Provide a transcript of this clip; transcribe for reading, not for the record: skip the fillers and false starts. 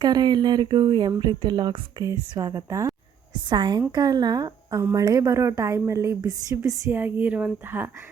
ನಮಸ್ಕಾರ ಎಲ್ಲರಿಗೂ, ಎಂ ರಿತು ವ್ಲಾಗ್ಸ್ಗೆ ಸ್ವಾಗತ. ಸಾಯಂಕಾಲ ಮಳೆ ಬರೋ ಟೈಮಲ್ಲಿ ಬಿಸಿ ಬಿಸಿಯಾಗಿ ಇರುವಂತಹ.